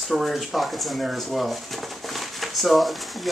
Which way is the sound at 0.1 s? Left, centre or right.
Centre.